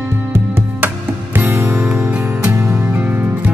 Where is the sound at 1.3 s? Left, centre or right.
Right.